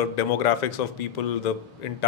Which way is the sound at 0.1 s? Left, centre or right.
Left.